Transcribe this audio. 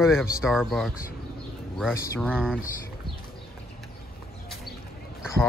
They have Starbucks, restaurants,